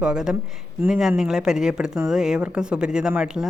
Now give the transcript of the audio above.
സ്വാഗതം. ഇന്ന് ഞാൻ നിങ്ങളെ പരിചയപ്പെടുത്തുന്നത് ഏവർക്കും സുപരിചിതമായിട്ടുള്ള